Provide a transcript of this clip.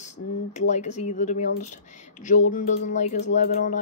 like us either, to be honest. Jordan doesn't like us. Lebanon.